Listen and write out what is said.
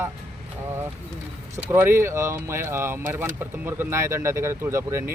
शुक्रवारी मेहरबान प्रथम वर्ग न्यायदंडाधिकारी तुळजापूर यांनी.